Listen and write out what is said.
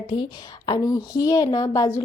आणि ही आहे ना बाजूला.